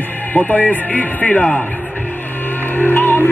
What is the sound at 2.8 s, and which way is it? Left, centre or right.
Music, left.